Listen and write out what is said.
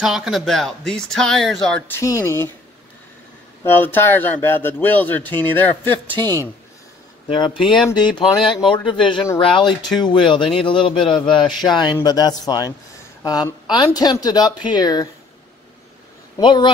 Talking about these tires are teeny. Well, the tires aren't bad. The wheels are teeny. They're a 15. They're a PMD, Pontiac Motor Division Rally 2 wheel. They need a little bit of shine, but that's fine. I'm tempted up here. What we're